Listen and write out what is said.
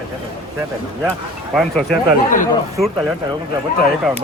46 રૂપિયા, 546, 47, 48, 49, 50, 51.